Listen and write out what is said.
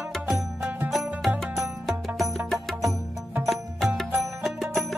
(no speech)